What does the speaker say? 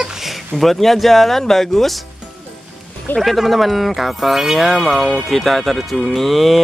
Buatnya jalan bagus. Oke teman-teman, kapalnya mau kita terjuni.